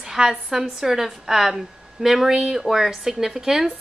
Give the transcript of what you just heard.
Has some sort of memory or significance.